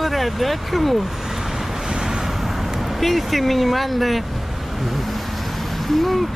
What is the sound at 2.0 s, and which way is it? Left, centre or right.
Vehicle, centre.